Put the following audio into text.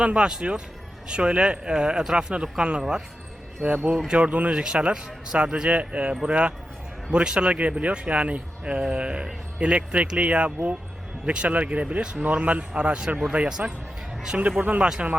Başlıyor. Şöyle etrafında dükkanlar var. Ve bu gördüğünüz rikşalar sadece buraya bu rikşalar girebiliyor. Yani elektrikli ya bu rikşalar girebilir. Normal araçlar burada yasak. Şimdi buradan başlayalım.